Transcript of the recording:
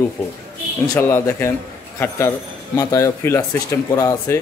উপর। ইনশাল্লাহ দেখেন খাটটার মাথায় ফিলার সিস্টেম করা আছে।